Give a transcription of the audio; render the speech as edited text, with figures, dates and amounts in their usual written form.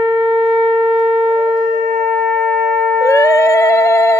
(no speech)